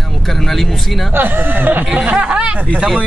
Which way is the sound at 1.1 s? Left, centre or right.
Right.